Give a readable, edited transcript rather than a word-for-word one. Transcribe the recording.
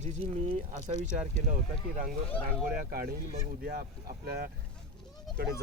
जी, मी असा विचार केला होता की रांगोळ्या काढीन, मग उद्या आपल्याकडे.